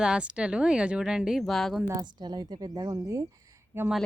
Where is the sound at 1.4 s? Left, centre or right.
Centre.